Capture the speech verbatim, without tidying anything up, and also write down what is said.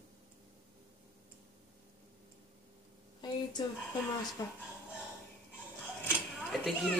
I need to put my spot. I think you need.